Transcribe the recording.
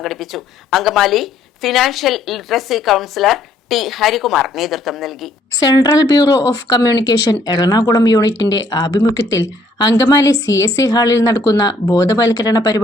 സംഘടിപ്പിച്ചു. Angamaly financial literacy councillor T Harikumar നേതൃത്വം നൽകി. Central bureau of communication Ernakulam യൂണിറ്റിന്റെ ആഭിമുഖ്യത്തിൽ അങ്കമാലി CSI ഹാളിൽ നടക്കുന്ന ബോധവൽക്കരണ പരിപാടി.